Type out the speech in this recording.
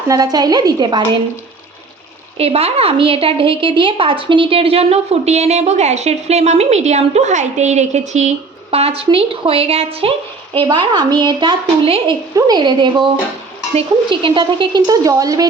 আপনারা চাইলে দিতে পারেন। এবার আমি এটা ঢেকে দিয়ে 5 মিনিটের জন্য ফুটিয়ে নেব। গ্যাসের ফ্লেম আমি মিডিয়াম টু হাইতেই রেখেছি। 5 মিনিট হয়ে গেছে। এবার আমি এটা তুলে একটু নেড়ে দেব। দেখুন, চিকেনটা থেকে কিন্তু জল।